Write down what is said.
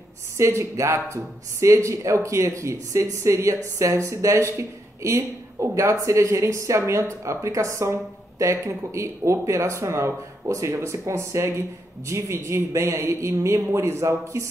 C de gato. C de é o que aqui? C de seria Service Desk e o gato seria gerenciamento, aplicação, técnico e operacional. Ou seja, você consegue dividir bem aí e memorizar o que